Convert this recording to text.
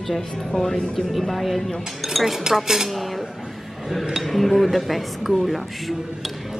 Suggest forint yung ibayad nyo. First proper meal in Budapest, goulash.